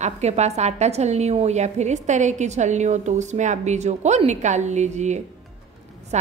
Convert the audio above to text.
आपके पास आटा छलनी हो या फिर इस तरह की छलनी हो तो उसमें आप बीजों को निकाल लीजिए।